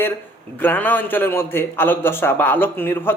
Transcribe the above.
গ্রানা অঞ্চলের মধ্যে আলোক দশা বা আলোক নির্ভর।